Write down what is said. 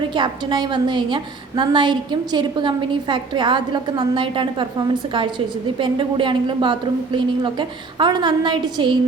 ക്യാപ്റ്റനായി വന്നു കഴിഞ്ഞാൽ നന്നായിരിക്കും. ചെരുപ്പ് കമ്പനി, ഫാക്ടറി അതിലൊക്കെ നന്നായിട്ടാണ് പെർഫോമൻസ് കാഴ്ചവെച്ചത്. ഇപ്പോൾ എന്റെ കൂടെയാണെങ്കിലും ബാത്റൂം ക്ലീനിങ്ങിലൊക്കെ അവൾ നന്നായിട്ട് ചെയ്യുന്നു.